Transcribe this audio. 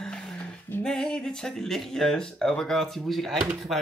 Nee, dit zijn die lichtjes. Oh my god, die moest ik eigenlijk gebruiken.